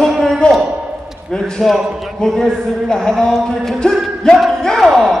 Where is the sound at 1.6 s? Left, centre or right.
Centre.